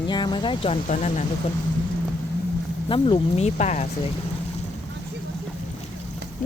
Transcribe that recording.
ย่างมากับอ้ายจอนตอนนั้นน่ะทุกคน นำหลุมมีป้าเสย